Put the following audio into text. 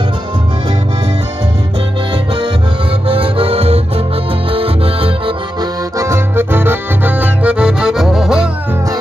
(no speech)